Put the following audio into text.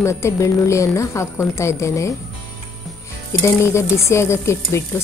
ಮತ್ತು ಬೆಳ್ಳುಳ್ಳಿಯನ್ನು ಹಾಕ್ಕೊತಾ ಇದ್ದೇನೆ. ಇದನ್ನೀಗ ಬಿಸಿಯಾಗಕ್ಕೆ ಇಟ್ಬಿಟ್ಟು.